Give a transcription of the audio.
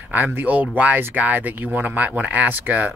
I'm the old wise guy that you might want to ask.